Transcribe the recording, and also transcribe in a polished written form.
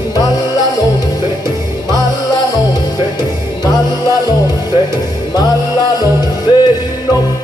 Ma la notte, ma la notte, ma la notte, ma la notte no.